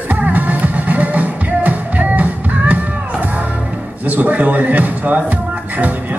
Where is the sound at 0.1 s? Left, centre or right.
Right.